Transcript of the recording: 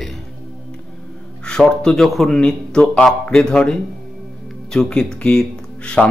শর্ত যখন নিত্য আঁকড়ে ধরে, চুকিত কিত।